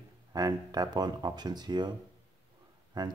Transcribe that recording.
and tap on options here and